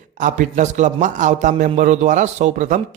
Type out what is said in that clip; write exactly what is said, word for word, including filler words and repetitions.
આ ફિટનેસ ક્લબમાં આવતા મેમ્બરો દ્વારા સૌપ્રથમ.